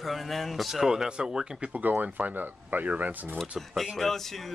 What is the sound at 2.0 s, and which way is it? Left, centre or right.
Speech, right.